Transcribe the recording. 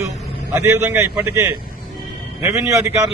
అదేవిధంగా ఇప్పటికే రెవెన్యూ అధికారులు.